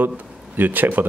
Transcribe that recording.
You check for the